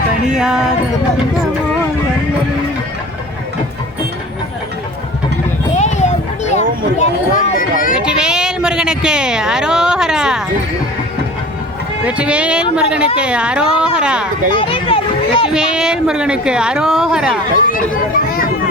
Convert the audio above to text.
கனியாக வந்த ஓர் வள்ளல். வெற்றிவேல் முருகனுக்கு அரோகரா. வெற்றிவேல் முருகனுக்கு அரோகரா. வெற்றிவேல் முருகனுக்கு அரோகரா.